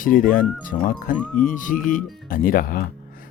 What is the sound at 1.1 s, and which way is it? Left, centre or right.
Speech, centre.